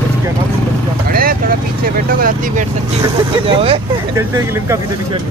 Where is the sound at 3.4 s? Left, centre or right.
Centre.